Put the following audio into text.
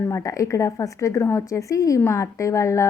అనమాట. ఇక్కడ ఫస్ట్ విగ్రహం వచ్చేసి మా అత్తయ్య వాళ్ళ.